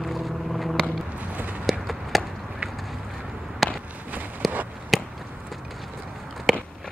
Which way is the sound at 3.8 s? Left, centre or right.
Right.